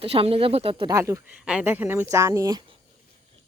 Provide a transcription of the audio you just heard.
তো সামনে যাবো তত ঢালু। আর দেখেন আমি চা নিয়ে।